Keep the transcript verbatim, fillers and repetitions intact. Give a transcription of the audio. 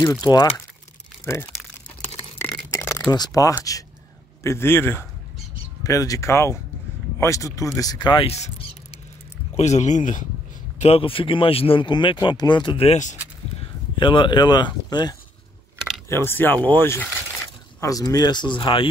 Toá, né? Transparte, pedreira, pedra de cal. Olha a estrutura desse cais. Coisa linda. Então eu fico imaginando como é que uma planta dessa, ela, ela, né? Ela se aloja as meias, essas raízes.